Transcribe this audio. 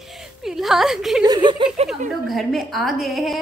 फिलहाल के लिए हम लोग घर में आ गए हैं।